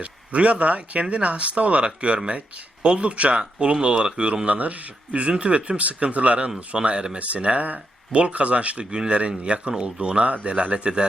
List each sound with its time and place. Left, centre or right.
0.0 s a man's voice: right
2.1 s speech: right
4.4 s a man's voice: right
6.7 s speech: right
7.2 s a man's voice: right
8.8 s speech: right